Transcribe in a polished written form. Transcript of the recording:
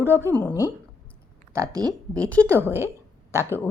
সৌরভী মুনি তাতে ব্যথিত হয়ে তাকে।